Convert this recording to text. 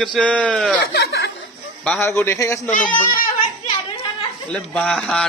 बिसोरसो बाहागो देखायगासिनो दं। बाहा।